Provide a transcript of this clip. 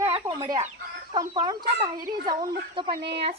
या कोंबड्या कंपाऊंडच्या बाहेरही जाऊन मुक्तपणे.